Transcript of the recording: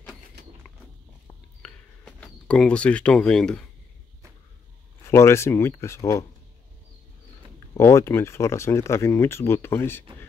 Como vocês estão vendo, floresce muito, pessoal. Ótima de floração, já tá vindo muitos botões.